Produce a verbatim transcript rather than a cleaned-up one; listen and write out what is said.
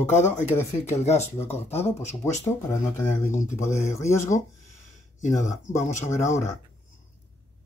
Hay que decir que el gas lo he cortado, por supuesto, para no tener ningún tipo de riesgo. Y nada, vamos a ver ahora.